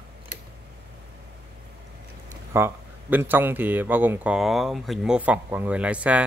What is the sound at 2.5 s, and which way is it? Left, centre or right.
Speech, centre.